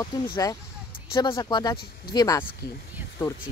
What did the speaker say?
O tym, że trzeba zakładać dwie maski w Turcji.